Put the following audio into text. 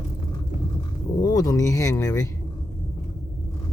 โอ้ ตรงนี้แห้งเลยเว้ย